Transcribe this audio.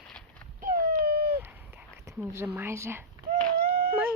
Так, от ми вже майже.